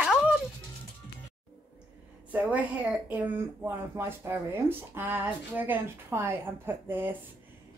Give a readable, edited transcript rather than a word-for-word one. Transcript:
On. So we're here in one of my spare rooms and we're going to try and put this